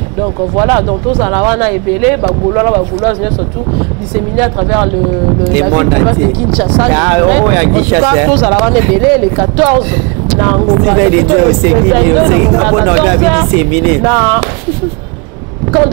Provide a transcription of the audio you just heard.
Donc voilà, donc tozala wana ebele, Bagaulois na Bagauloise nyonso, tout disséminé à travers la ville province de Kinshasa. Ah, oh, ya Kinshasa. Tozala wana ebele le 14 na ngonga. Oseki mpona obi disséminé. Na.